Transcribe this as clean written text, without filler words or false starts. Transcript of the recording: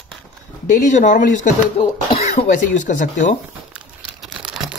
Daily जो normal use करते हो तो वैसे यूज़ कर सकते हो।